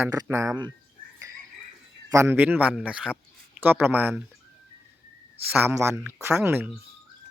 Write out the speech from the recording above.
รดน้ำ วันเว้นวันนะครับ ก็ประมาณ 3 วันครั้งหนึ่ง